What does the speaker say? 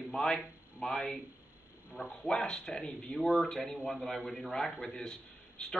My request to any viewer, to anyone that I would interact with, is start.